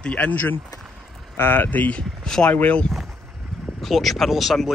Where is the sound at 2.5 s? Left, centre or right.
Left.